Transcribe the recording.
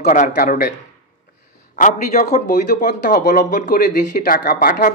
করার কারণে। আপনি যখন বৈধ পন্থা অবলম্বন করে দেশে টাকা পাঠান,